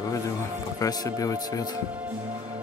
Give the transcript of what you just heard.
Покрасил белый цвет.